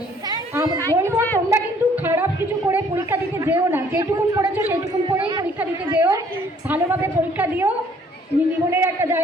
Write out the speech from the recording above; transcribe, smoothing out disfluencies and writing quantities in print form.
আমি বলবো, তোমরা কিন্তু খারাপ কিছু করে পরীক্ষা দিতে যেও না। যেটুকুন পড়েছো সেইটুকুন পড়েই পরীক্ষা দিতে যেও, ভালোভাবে পরীক্ষা দিও। জীবনের একটা জায়গা।